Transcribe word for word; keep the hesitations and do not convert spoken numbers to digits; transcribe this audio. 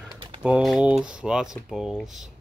Bowls, lots of bowls.